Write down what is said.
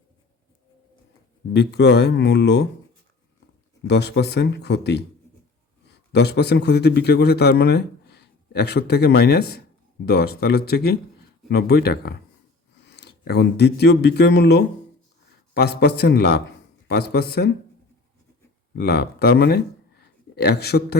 বিক্রয় মূল্য 10% ক্ষতি, 10% ক্ষতিতে বিক্রয় করছে, তার মানে 100 থেকে মাইনাস 10, তাহলে হচ্ছে কি 90 টাকা। এখন দ্বিতীয় বিক্রয় মূল্য 5% লাভ, 5% লাভ, তার মানে 100 থেকে।